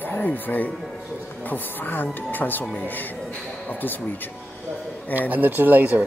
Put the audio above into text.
Very, very profound transformation of this region. And the delays are